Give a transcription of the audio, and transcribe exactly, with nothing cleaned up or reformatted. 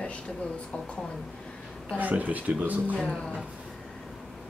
Vegetables or corn. But I Fresh vegetables or corn. Yeah.